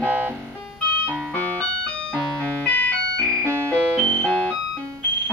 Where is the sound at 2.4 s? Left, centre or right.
Left.